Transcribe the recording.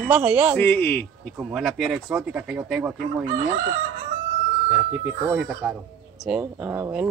Más allá. Sí, y como es la piedra exótica que yo tengo aquí en movimiento, pero aquí pitó y está caro. Sí, ah, bueno.